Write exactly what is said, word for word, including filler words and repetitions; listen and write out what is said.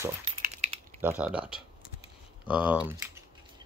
So that or that. Um.